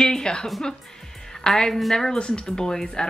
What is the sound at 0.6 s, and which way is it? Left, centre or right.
Music, centre.